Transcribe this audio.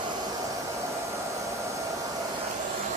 (no speech)